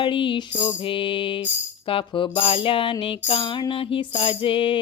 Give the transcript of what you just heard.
शोभे, काफ बाल्याने कानही साजे.